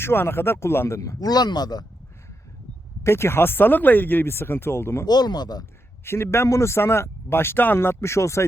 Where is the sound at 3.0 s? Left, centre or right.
Left.